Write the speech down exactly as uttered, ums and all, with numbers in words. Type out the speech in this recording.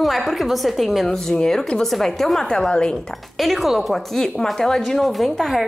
Não é porque você tem menos dinheiro que você vai ter uma tela lenta. Ele colocou aqui uma tela de noventa